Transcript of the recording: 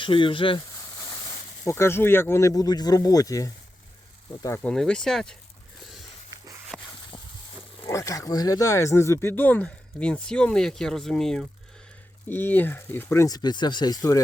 І вже покажу, як вони будуть в роботі. Отак вони висять. Отак виглядає. Знизу піддон. Він зйомний, як я розумію. І в принципі, ця вся історія.